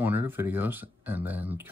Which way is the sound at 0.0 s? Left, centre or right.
Centre.